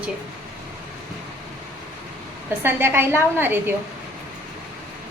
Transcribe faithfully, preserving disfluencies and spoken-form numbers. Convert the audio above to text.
तर संध्याकाळी लावणार आहे त्यो.